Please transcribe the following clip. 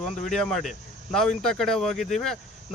ಒಂದು ವಿಡಿಯೋ ಮಾಡಿ, ನಾವು ಇಂಥ ಕಡೆ ಹೋಗಿದ್ದೀವಿ.